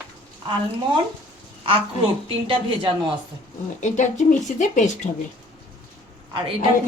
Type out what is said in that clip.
Almond, আখরোট তিনটা ভেজানো আছে। এটা হচ্ছে মিক্সিতে পেস্ট হবে। আর এটা।